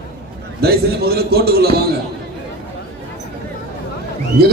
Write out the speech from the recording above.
தயவு செஞ்சு முதல்ல கோர்ட்டுக்குள்ள வாங்க.